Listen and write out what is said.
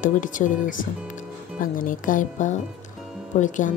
പിടിച്ചൊരു ദിവസം. അപ്പം അങ്ങനെയൊക്കെ ആയപ്പോൾ പൊളിക്കാൻ.